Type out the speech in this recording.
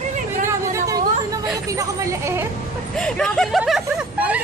Grabe na gusto naman yung pinakamaliit. Grabe naman.